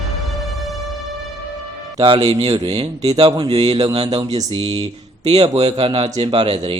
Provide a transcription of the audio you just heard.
တာလီမြို့တွင်ဒေသဖွံ့ဖြိုးရေးလုပ်ငန်းသုံးပစ္စည်းပေးအပ်ပွဲအခမ်းအနားကျင်းပတဲ့သတင်း။